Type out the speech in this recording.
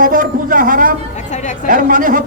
কবর পূজা হারাম, এর মানে।